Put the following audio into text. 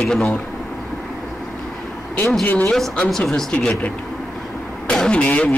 Ignore. Ingenious, unsophisticated. May.